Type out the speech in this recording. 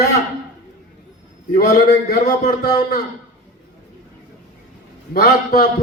ఇవాళ నేను గర్వపడతా ఉన్నా. మహాత్మా.